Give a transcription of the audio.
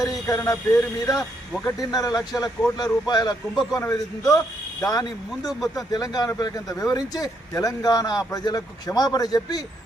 నగరీకరణ పేరు మీద 1.5 లక్షల కోట్ల రూపాయల కుంభకోణం ఏదైతుందో దాని ముందు మొత్తం తెలంగాణ ప్రజలకంతా వివరించి తెలంగాణ ప్రజలకు క్షమాపణ చెప్పి.